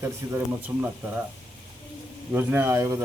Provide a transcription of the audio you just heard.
ತರಿಸಿದ್ದಾರೆ ಮತ್ತು ಸುಮ್ಮನೆ ಆಗ್ತಾರಾ? ಯೋಜನೆ ಆಯೋಗದ.